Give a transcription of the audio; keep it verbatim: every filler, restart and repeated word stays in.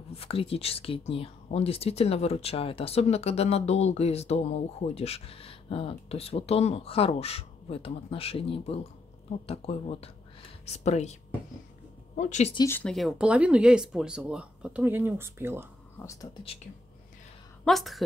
В критические дни. Он действительно выручает, особенно когда надолго из дома уходишь. То есть вот он хорош в этом отношении был. Вот такой вот спрей. Ну, частично я его, половину я использовала, потом я не успела остаточки. Must.